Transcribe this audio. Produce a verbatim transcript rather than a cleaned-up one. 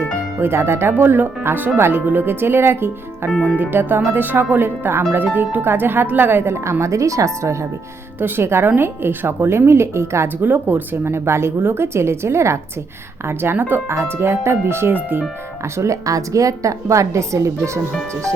ওই দাদাটা বলল, আসো বালিগুলোকে চেলে রাখি, আর মন্দিরটা তো আমাদের সকলের, তা আমরা যদি একটু কাজে হাত লাগাই তাহলে আমাদেরই সাশ্রয় হবে। তো সে কারণে এই সকলে মিলে এই কাজগুলো করছে, মানে বালিগুলোকে চেলে চেলে রাখছে। আর জানো তো, আজকে একটা বিশেষ দিন, আসলে আজকে একটা বার্থডে সেলিব্রেশন হচ্ছে।